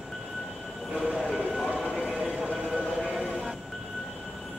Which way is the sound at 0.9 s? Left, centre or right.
Centre.